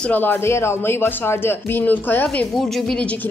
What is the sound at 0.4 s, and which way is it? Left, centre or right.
Speech, left.